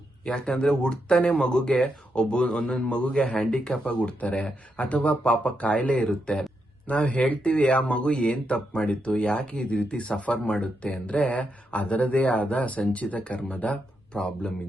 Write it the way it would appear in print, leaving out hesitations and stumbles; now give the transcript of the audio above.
ಯಾಕಂದ್ರೆ ಹುಡ್ತಾನೆ ಮಗುಗೆ ಒಂದೊಂದು ಮಗುಗೆ ಹ್ಯಾಂಡಿಕ್ಯಾಪ್ ಆಗಿ ಹುಡ್ತಾರೆ ಅಥವಾ ಪಾಪ ಕಾಯಿಲೆ ಇರುತ್ತೆ. ನಾವು ಹೇಳ್ತೀವಿ, ಆ ಮಗು ಏನ್ ತಪ್ಪು ಮಾಡಿತ್ತು, ಯಾಕೆ ಈ ರೀತಿ ಸಫರ್ ಮಾಡುತ್ತೆ ಅಂದ್ರೆ ಅದರದೇ ಆದ ಸಂಚಿತ ಕರ್ಮದ ಪ್ರಾಬ್ಲಮ್.